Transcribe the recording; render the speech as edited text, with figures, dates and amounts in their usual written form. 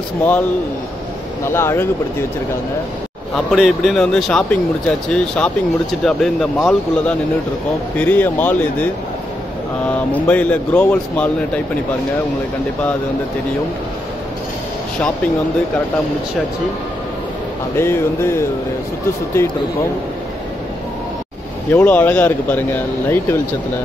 Mall நல்லா அழகுபடுத்தி வச்சுருக்காங்க. அப்படி இப்படின்னு வந்து ஷாப்பிங் முடிச்சாச்சு. ஷாப்பிங் முடிச்சுட்டு அப்படியே இந்த மால்குள்ளே தான் நின்றுட்டு இருக்கோம். பெரிய மால் இது. மும்பையில் குரோவல்ஸ் மால்னு டைப் பண்ணி பாருங்கள், உங்களுக்கு கண்டிப்பாக அது வந்து தெரியும். ஷாப்பிங் வந்து கரெக்டாக முடிச்சாச்சு. அப்படியே வந்து ஒரு சுற்றிட்டு இருக்கோம். எவ்வளோ அழகாக இருக்குது பாருங்கள் லைட்டு வெளிச்சத்தில்.